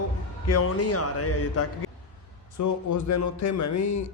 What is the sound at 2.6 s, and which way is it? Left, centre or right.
Speech, left.